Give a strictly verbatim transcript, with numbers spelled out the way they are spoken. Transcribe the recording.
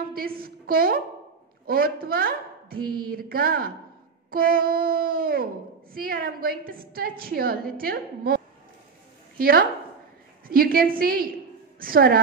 Of this ko? Otva Dirgha. Ko. See, I am going to stretch here a little more. Here you can see Swara.